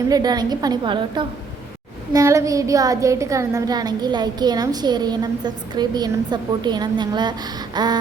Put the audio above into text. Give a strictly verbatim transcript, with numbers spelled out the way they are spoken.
ഇടുകയാണെങ്കിൽ പണി പാളും കേട്ടോ. ഞങ്ങളെ വീഡിയോ ആദ്യമായിട്ട് കാണുന്നവരാണെങ്കിൽ ലൈക്ക് ചെയ്യണം, ഷെയർ ചെയ്യണം, സബ്സ്ക്രൈബ് ചെയ്യണം, സപ്പോർട്ട് ചെയ്യണം. ഞങ്ങൾ.